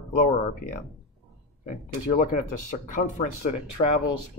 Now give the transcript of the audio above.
lower RPM. Okay? Because you're looking at the circumference that it travels